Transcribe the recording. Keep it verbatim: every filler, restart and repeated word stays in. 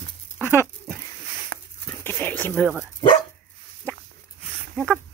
Gefährliche Möhre. Ja. Na komm.